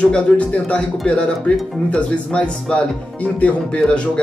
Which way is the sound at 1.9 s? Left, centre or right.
Left.